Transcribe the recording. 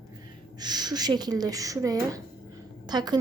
Şu şekilde şuraya takın.